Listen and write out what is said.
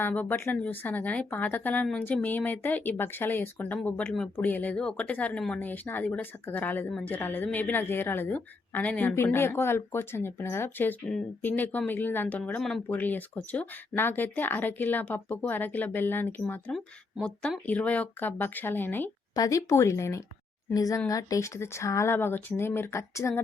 బొబ్బట్లను చూస్తాను కానీ పాతకాలం నుంచి మేమైతే ఈ భక్ష్యాలే చేసుకుంటాం. బొబ్బట్లు మేము ఎప్పుడు చేయలేదు. ఒకటేసారి నేను మొన్న చేసిన, అది కూడా చక్కగా రాలేదు, మంచిగా రాలేదు. మేబీ నాకు చేయరాలేదు అని నేను పిండి ఎక్కువ కలుపుకోవచ్చు అని చెప్పిన కదా, పిండి ఎక్కువ మిగిలిన దాంతో కూడా మనం పూరీలు చేసుకోవచ్చు. నాకైతే అరకిలో పప్పుకు అరకిలో బెల్లానికి మాత్రం మొత్తం 21 భక్ష్యాలు అయినాయి, 10 పూరీలు అయినాయి. నిజంగా టేస్ట్ అయితే చాలా బాగా వచ్చింది. మీరు ఖచ్చితంగా.